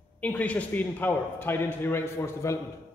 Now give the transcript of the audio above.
Increase your speed and power tied into your rate of force development.